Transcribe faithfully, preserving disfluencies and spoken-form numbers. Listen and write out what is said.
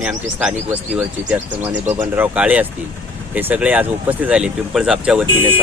आमचे स्थानिक वस्तीवरचे, त्याचप्रमाणे बबनराव काळे असतील, हे सगळे आज उपस्थित झाले पिंपळजापच्या वतीने.